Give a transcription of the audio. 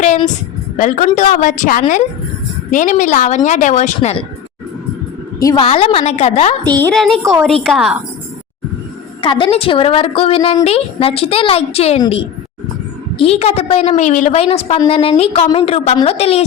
Friends, welcome to our channel. నేను మీ Lavanya devotional. ఇవాళ మన కథ తీరని కోరిక. కథని చివరి వరకు వినండి, నచ్చితే లైక్ చేయండి. ఈ కథ పైన మీ విలువైన స్పందనని కామెంట్ రూపంలో తెలియజేయండి.